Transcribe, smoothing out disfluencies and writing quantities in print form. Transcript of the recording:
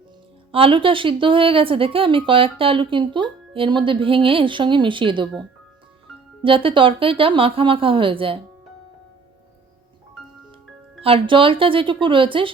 আলুটা সিদ্ধ হয়ে গেছে দেখে আমি কয়েকটা আলু কিন্তু এর মধ্যে ভেঙে এর সঙ্গে মিশিয়ে দেবো, যাতে তরকারিটা মাখা মাখা হয়ে যায়। আর জলটা যেটুকু রয়েছে।